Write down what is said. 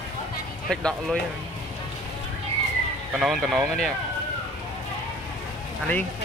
ឆែកដកលុយតំណងតំណងនេះអានេះ។